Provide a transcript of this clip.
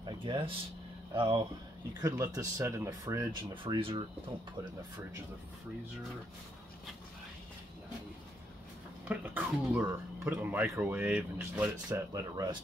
I guess. Oh, you could let this set in the fridge, in the freezer. Don't put it in the fridge or the freezer. Put it in the cooler. Put it in the microwave and just let it set, let it rest.